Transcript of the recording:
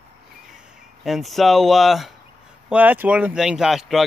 And so, well, that's one of the things I struggle.